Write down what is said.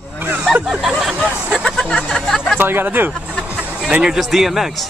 That's all you got to do. Then you're just DMX.